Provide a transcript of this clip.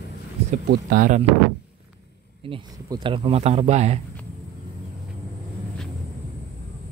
Seputaran ini, seputaran Pematang Reba ya.